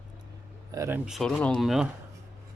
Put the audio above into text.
Herhangi bir sorun olmuyor.